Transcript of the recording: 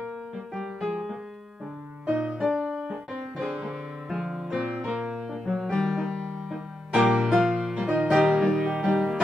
(no speech)